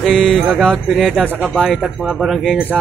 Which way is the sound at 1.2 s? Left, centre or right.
Centre.